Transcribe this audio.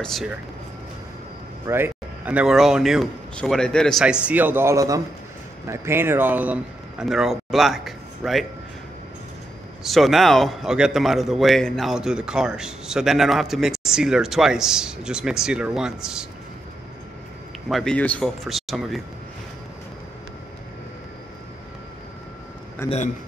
here, right? And they were all new. So what I did is I sealed all of them and I painted all of them, and they're all black, right? So now I'll get them out of the way, and now I'll do the cars. So then I don't have to mix sealer twice. I just mix sealer once. Might be useful for some of you. And then